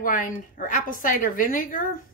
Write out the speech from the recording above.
Wine or apple cider vinegar.